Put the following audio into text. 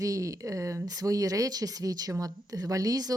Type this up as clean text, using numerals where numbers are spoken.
свої речі, свій валізу.